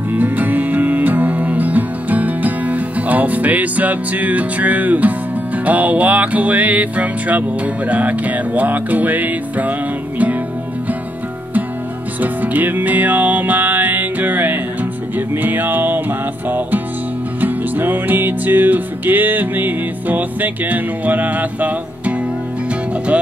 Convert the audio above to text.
I'll face up to the truth, I'll walk away from trouble, but I can't walk away from you. So forgive me all my anger and forgive me all my faults. There's no need to forgive me for thinking what I thought. I love.